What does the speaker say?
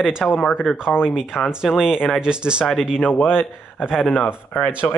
A telemarketer calling me constantly, and I just decided, you know what, I've had enough. All right, so